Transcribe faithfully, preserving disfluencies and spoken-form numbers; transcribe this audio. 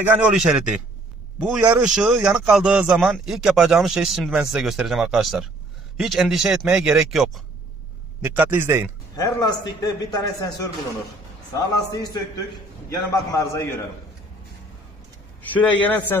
Yol işareti. Bu uyarı ışığı yanık kaldığı zaman ilk yapacağımız şey şimdi ben size göstereceğim arkadaşlar. Hiç endişe etmeye gerek yok. Dikkatli izleyin. Her lastikte bir tane sensör bulunur. Sağ lastiği söktük. Gelin bakın arızayı görelim. Şuraya gelen sensör.